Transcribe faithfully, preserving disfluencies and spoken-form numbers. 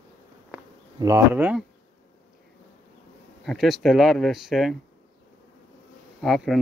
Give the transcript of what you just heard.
Larve. Aceste larve se află în